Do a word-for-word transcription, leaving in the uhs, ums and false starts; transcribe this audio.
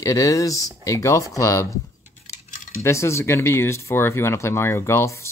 It is a golf club. This is gonna be used for if you wanna play Mario Golf.